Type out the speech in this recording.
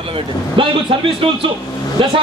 దానికి service rules దశ.